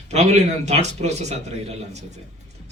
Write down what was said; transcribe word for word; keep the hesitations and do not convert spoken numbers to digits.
Probably ನನ್ನ thoughts process ಆ ಥರ ಇರಲ್ಲ ಅನ್ಸುತ್ತೆ.